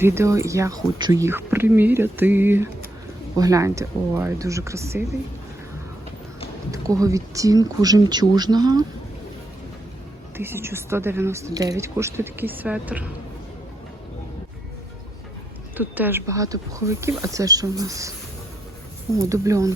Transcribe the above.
Відео я хочу їх приміряти. Погляньте, ой, дуже красивий. Такого відтінку жемчужного. 1199 коштує такий светр. Тут теж багато пуховиків, а це що у нас? О, дубльонка.